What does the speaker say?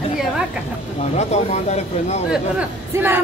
Vaca. Al rato vamos a andar frenados los dos. Sí,